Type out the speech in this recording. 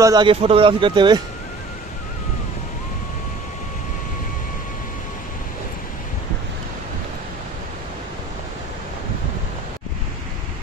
आगे फोटोग्राफी करते हुए।